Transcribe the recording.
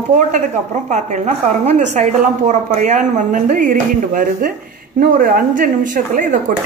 போட்டதுக்கப்புறம் பார்த்தீங்கன்னா பாருங்க, இந்த சைடெல்லாம் போகிற பொறையான்னு வந்துட்டு இறுகிண்டு வருது. இன்னும் ஒரு 5 நிமிஷத்தில் இதை கொட்டி.